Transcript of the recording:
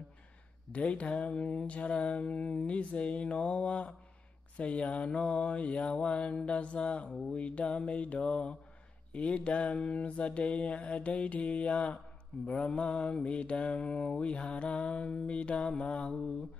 Diṭṭhaṃ caraṃ nisinno vā sayāno yāvatāssa vitamiddho, etaṃ satiṃ adhiṭṭheyya, brahmametaṃ vihāramidhamāhu.